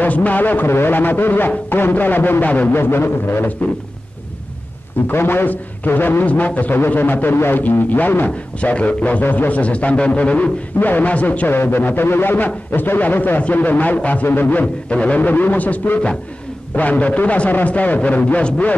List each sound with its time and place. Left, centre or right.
0.0 s a man's voice: left
2.4 s a man's voice: left
2.7 s a man's voice: left
5.1 s a man's voice: left
6.2 s a man's voice: left
8.5 s a man's voice: left
9.2 s a man's voice: left
11.4 s a man's voice: left
14.2 s a man's voice: left